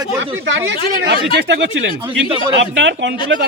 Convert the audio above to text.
আপনি চেষ্টা করছিলেন, কিন্তু আপনার কন্ট্রোলে।